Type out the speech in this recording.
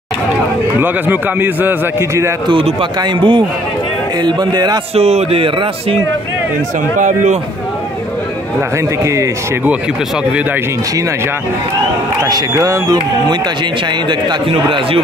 Blog As Mil Camisas aqui direto do Pacaembu, el banderazo de Racing em São Paulo. La gente que chegou aqui, o pessoal que veio da Argentina já tá chegando. Muita gente ainda que tá aqui no Brasil.